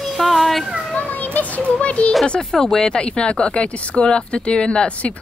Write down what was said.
Bye. Bye, I miss you already. Does it feel weird that you've now got to go to school after doing that super